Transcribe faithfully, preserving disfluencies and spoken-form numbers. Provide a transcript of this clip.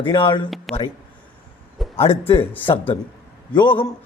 பதினாலு வரை. அடுத்து சப்தமி. யோகம்.